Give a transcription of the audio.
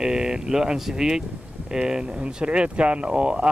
Loo ansixiyey hindis sharciyeedkan oo ah.